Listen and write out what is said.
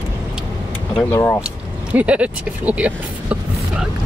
I think they're off. Yeah, definitely off. Fuck.